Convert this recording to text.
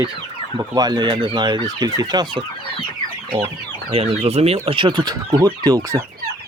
Буквально я не знаю за скільки часу. О, а я не зрозумів, а що тут когут тилкся?